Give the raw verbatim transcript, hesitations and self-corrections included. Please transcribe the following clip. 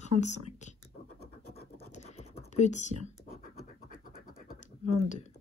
trente-cinq. Petit un, vingt-deux.